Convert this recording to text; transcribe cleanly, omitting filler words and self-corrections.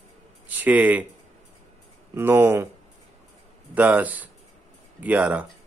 6, 9, 10, 11।